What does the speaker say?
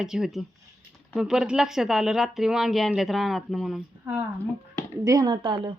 होती, पण परत लक्षात आलं रात्री वांगी आणल्यात रानातनं म्हणून. हा मग. ध्यानात आलं.